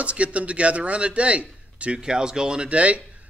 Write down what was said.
Let's get them together on a date. Two cows go on a date.